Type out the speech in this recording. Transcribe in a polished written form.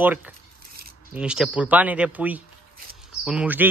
Porc, niște pulpane de pui, un mujdei.